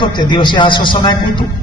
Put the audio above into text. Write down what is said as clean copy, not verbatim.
તે દિવસે આશ્વાસન આપ્યું હતું.